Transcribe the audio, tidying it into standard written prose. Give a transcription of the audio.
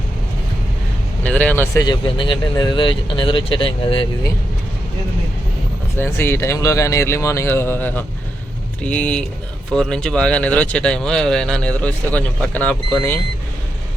నిద్ర ఏమైనా వస్తే చెప్పు, ఎందుకంటే నిద్ర వచ్చే టైం కదా ఇది. ఫ్రెండ్స్, ఈ టైంలో కానీ ఎర్లీ మార్నింగ్ 3-4 నుంచి బాగా నిద్ర వచ్చే టైము. ఎవరైనా నిద్ర వస్తే కొంచెం పక్కన ఆపుకొని.